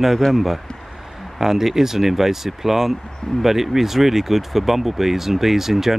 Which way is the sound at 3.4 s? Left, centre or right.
Centre.